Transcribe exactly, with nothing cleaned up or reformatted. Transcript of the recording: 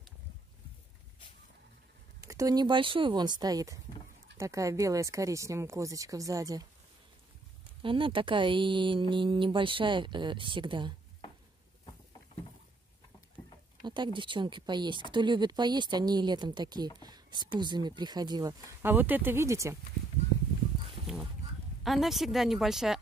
Кто небольшой, вон стоит. Такая белая с коричневым козочка сзади. Она такая и не, небольшая э, всегда. А так, девчонки, поесть. Кто любит поесть, они и летом такие с пузами приходила. А вот это, видите? Вот. Она всегда небольшая.